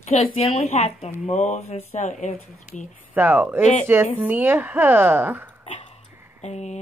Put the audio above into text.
Because then we have to move and so it'll just be. So it's just me and her. And.